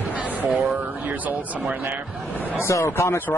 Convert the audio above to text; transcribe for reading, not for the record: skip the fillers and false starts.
4 years old, somewhere in there. So comics were